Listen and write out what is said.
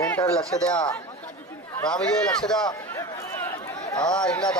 Centre लक्ष द्या, रामजी लक्ष द्या. हा रिंगणात.